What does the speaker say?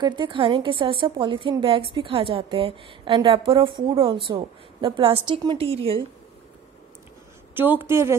करते हैं, खाने के साथ साथ पॉलीथीन बैग्स भी खा जाते हैं and wrapper of food also. The plastic material choke their.